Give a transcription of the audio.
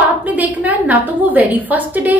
आपने देखना है ना तो वो very first day.